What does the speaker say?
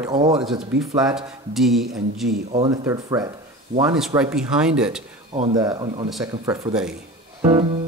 All is it's B flat, D, and G, all in the third fret. One is right behind it on the second fret for the A.